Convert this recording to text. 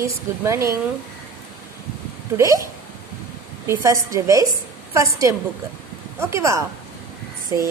Good morning. Today we first revise first term book. Okay வா?